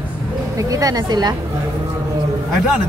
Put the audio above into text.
Nagkita na sila? Ay, daan.